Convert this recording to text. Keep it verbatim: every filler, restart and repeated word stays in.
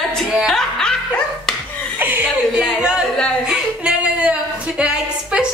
Yeah. That's a lie, that's a lie. No, no, no. Like, special.